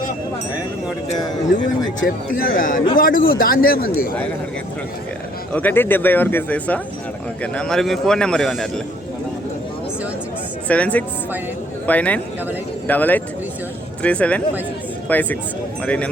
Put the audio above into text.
నువ్వు చెప్తే కదా, నువ్వు అడుగు, దానిదేముంది. 1.70 వరకు ఇస్తా. ఓకేనా? మరి మీ ఫోన్ నెంబర్ ఇవ్వండి అట్లా. 7659883756. మరి.